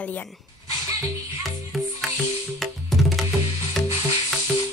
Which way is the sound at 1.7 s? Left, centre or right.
Centre.